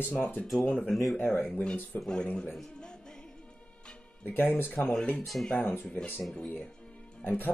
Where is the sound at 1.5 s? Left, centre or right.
Centre.